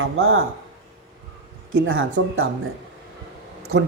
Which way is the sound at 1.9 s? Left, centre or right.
Right.